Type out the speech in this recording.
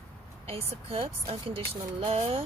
Ace of Cups, unconditional love.